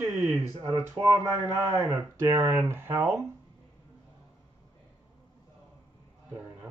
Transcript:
Out of 12.99 of Darren Helm. Darren Helm.